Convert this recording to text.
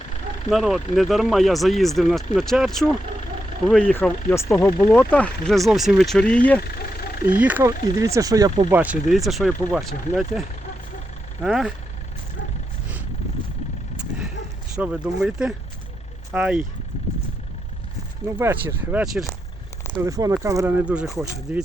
Народ, не дарма я заїздив на Черчу, виїхав я з того болота, вже зовсім вечоріє. І їхав, і дивіться, що я побачив. Дивіться, що я побачив. Знаєте? А? Що ви думаєте? Ай. Ну, вечір, вечір. Телефонна камера не дуже хоче. Дивіться.